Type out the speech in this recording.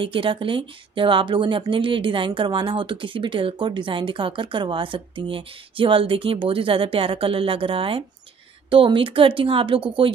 के रख लें। जब आप लोगों ने अपने लिए डिज़ाइन करवाना हो तो किसी भी टेलर को डिज़ाइन दिखाकर करवा सकती हैं। ये वाला देखिए बहुत ही ज़्यादा प्यारा कलर लग रहा है। तो उम्मीद करती हूँ आप लोगों को।